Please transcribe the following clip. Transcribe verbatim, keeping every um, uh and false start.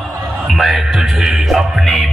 मैं तुझे अपने।